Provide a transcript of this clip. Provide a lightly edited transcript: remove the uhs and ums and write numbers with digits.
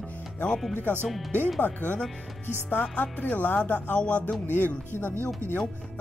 É uma publicação bem bacana que está atrelada ao Adão Negro, que na minha opinião é